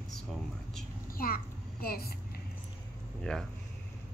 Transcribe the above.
So much. Yeah, this. Yeah.